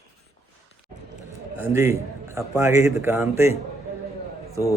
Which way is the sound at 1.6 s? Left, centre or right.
Centre.